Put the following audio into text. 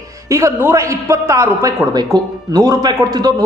ಈಗ 126 ರೂಪಾಯಿ ಕೊಡಬೇಕು. 100 ರೂಪಾಯಿ ಕೊಡ್ತಿದ್ದೋ.